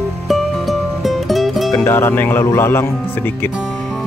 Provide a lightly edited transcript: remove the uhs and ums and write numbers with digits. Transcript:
Kendaraan yang lalu lalang sedikit.